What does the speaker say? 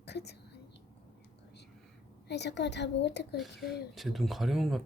크죠 아니고. 아니 잠깐 다 먹을 때까지 기다려. 제 눈 가려운가.